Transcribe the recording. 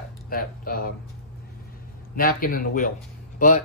That napkin in the wheel. But